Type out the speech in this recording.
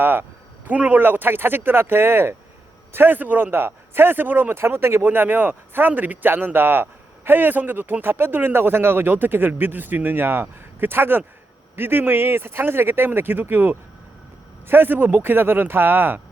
돈을 벌려고 자기 자식들한테 세습을 한다. 세습을 하면 잘못된 게 뭐냐면 사람들이 믿지 않는다. 해외 선교도 돈 다 빼돌린다고 생각하지 어떻게 그걸 믿을 수 있느냐. 그 작은 믿음이 상실했기 때문에 기독교 세습 목회자들은 다.